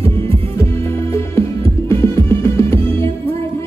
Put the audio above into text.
เลี้ยงควายไทย